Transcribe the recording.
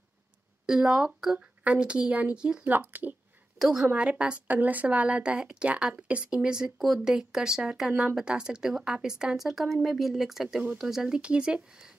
Lock and की यानी कि लॉकी। तो हमारे पास अगला सवाल आता है, क्या आप इस इमेज को देखकर शहर का नाम बता सकते हो? आप इसका आंसर कमेंट में भी लिख सकते हो, तो जल्दी कीजिए।